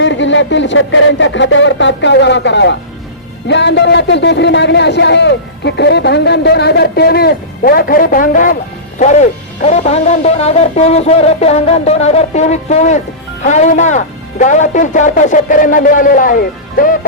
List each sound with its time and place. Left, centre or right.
0.0 s a man's voice: left